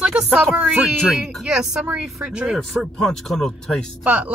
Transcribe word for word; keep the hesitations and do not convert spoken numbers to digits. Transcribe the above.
Like a It's like a summery fruit drink. Yeah, summery fruit drink. Yeah, fruit punch kind of taste. But